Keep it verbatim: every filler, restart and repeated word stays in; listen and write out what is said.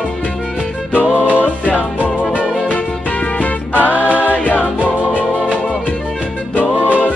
Doce amor, ai amor, doce.